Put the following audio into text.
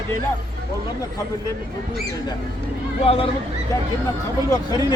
Eyle, onların da kabirlerini kabul eyle. Dualarımı derkeninden kabul ve karin.